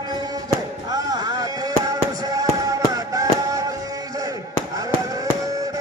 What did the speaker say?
जय. माता की जय. अवधूत.